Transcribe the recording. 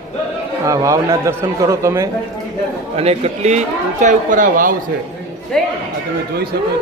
આ વાવના દર્શન કરો તમે અને કેટલી ઊંચાઈ ઉપર આ વાવ છે, આ તમે જોઈ શકો.